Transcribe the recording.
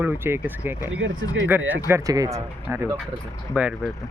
वळूचे कसं काय काय? घरचे घ्यायचं. अरे वा. बर बर बर.